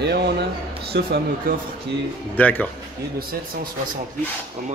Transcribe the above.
Et on a ce fameux coffre qui est de 760 litres.